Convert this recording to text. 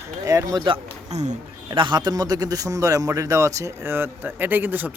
এর মধ্যে এটা হাতের মধ্যে কিন্তু সুন্দর এমব্রয়ডারি দেওয়া আছে। এটাই কিন্তু সবচেয়ে।